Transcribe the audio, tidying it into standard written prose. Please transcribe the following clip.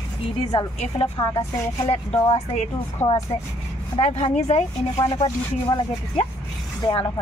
দি দি জালো। এইফালে ফাঁক আছে, এইফালে দ আছে, এইটো ওখ আছে, সদায় ভাঙি যায়। এনেকুৱা এনেকুৱা দি থাকিব লাগে, তেতিয়া বেয়া নহয়।